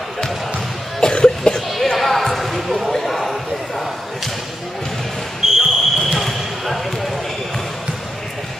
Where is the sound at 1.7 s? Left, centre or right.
Centre.